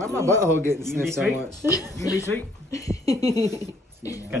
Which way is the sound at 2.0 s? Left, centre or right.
Centre.